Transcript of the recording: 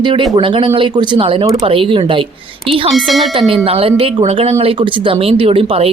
ഗുണഗണങ്ങളെക്കുറിച്ച് നളനോട് പറയുകയുണ്ടായി. ഈ ഹംസങ്ങൾ തന്നെ നളന്റെ ഗുണഗണങ്ങളെക്കുറിച്ച് ദമയന്തിയോടും.